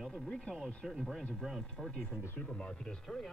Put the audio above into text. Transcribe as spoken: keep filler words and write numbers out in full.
Now, the recall of certain brands of ground turkey from the supermarket is turning out.